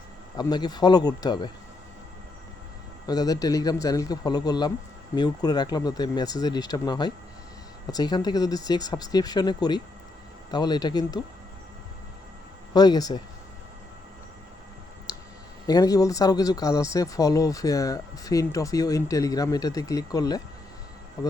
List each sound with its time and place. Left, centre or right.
0.3 s speech: centre
3.1 s speech: centre
12.7 s speech: centre
15.1 s clicking: centre
15.6 s speech: centre